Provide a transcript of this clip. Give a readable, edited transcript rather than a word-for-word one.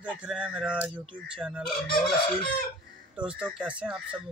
देख रहे हैं मेरा यूट्यूब चैनल अनमोल असील। दोस्तों, कैसे हैं आप सब?